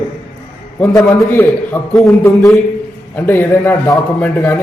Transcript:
కొంతమందికి హక్కు ఉంటుంది, అంటే ఏదైనా డాక్యుమెంట్ కానీ.